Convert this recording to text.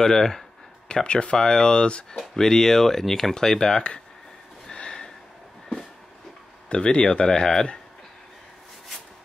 Go to capture files, video, and you can play back the video that I had.